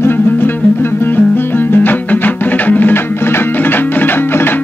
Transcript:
(no speech)